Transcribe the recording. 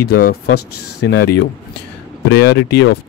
The first scenario, priority of